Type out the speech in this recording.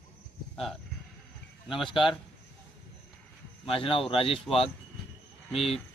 हां, नमस्कार. माझे नाव राजेश वाघ. मी.